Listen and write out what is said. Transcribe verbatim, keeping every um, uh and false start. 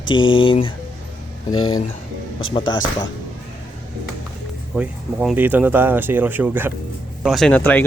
fifteen, and then mas mataas pa. Uy, mukhang dito na tayo, zero sugar. Pero kasi na-try ko.